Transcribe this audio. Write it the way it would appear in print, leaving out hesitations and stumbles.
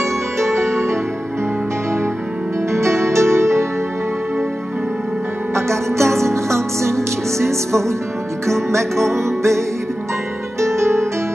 I got 1,000 hugs and kisses for you when you come back home, baby.